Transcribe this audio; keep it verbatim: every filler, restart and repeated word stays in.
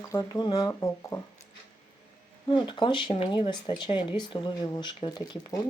Кладу на око. Ну, от каші мені вистачає дві столові ложки, отакі повні.